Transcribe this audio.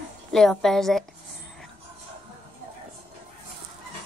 Leo pääsee.